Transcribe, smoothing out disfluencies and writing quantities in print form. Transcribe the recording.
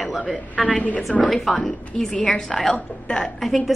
I love it, and I think it's a really fun, easy hairstyle that I think this